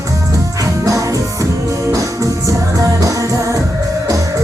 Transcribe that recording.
할 말 있으니 전화 받아.